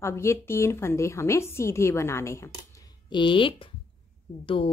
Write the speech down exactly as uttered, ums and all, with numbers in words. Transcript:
अब ये तीन फंदे हमें सीधे बनाने हैं, एक, दो।